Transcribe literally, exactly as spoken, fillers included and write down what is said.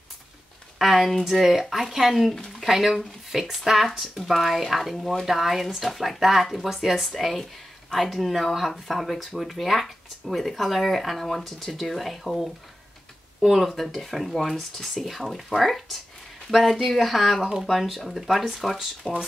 And uh, I can kind of fix that by adding more dye and stuff like that. It was just a, I didn't know how the fabrics would react with the color, and I wanted to do a whole, all of the different ones to see how it worked. But I do have a whole bunch of the butterscotch also.